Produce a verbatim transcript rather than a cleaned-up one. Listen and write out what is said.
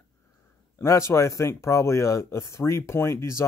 And that's why I think probably a, a three-point design.